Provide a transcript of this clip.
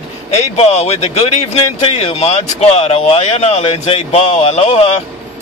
8 Ball with the good evening to you, Mod Squad, Hawaiian Islands, 8 Ball, aloha.